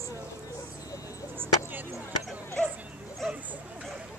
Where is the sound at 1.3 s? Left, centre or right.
Right.